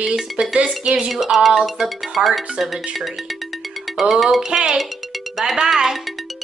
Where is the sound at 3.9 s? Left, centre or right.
Centre.